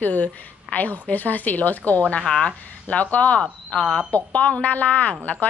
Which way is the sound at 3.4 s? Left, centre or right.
Centre.